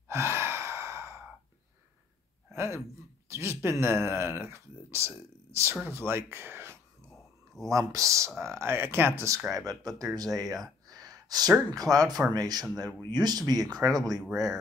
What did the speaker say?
There's been it's sort of like lumps. I can't describe it, but there's a certain cloud formation that used to be incredibly rare.